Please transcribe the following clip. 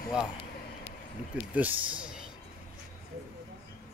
Wow, look at this.